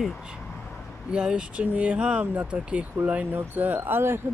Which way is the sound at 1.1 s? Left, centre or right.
Centre.